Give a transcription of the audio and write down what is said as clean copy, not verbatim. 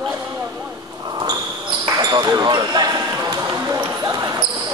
I thought too hard.